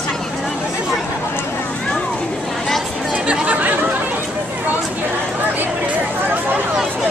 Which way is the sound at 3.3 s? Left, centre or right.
Right.